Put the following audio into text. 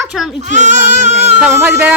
Açalım ikimiz de. Tamam, hadi beraber.